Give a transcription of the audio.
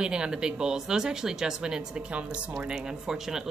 Waiting on the big bowls. Those actually just went into the kiln this morning. Unfortunately,